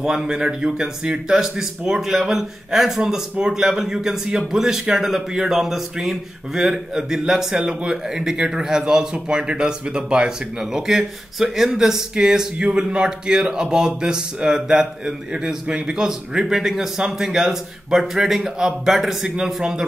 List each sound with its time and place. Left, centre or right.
0.0 s speech: centre